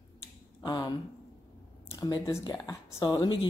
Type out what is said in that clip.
I met this guy. So let me give